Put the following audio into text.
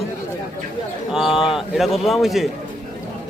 এটা কত দাম হয়েছে?